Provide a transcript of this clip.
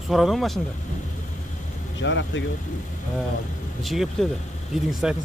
Soradı ma mashinada? Jaraqta kelip otır. Há, neshege pitedi? Bidińizdi aytıń.